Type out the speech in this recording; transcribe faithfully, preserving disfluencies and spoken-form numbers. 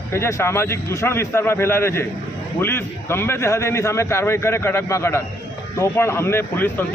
કે જે સામાજિક દૂષણ વિસ્તારમાં ફેલાવે છે, પોલીસ ગમે તે હદે એની સામે કાર્યવાહી કરે કડકમાં કડક, તો પણ અમને પોલીસ તંત્ર.